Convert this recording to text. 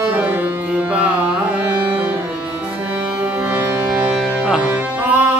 की बारिश।